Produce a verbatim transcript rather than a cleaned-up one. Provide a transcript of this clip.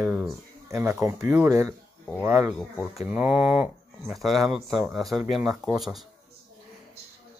En la computer o algo, porque no me está dejando hacer bien las cosas.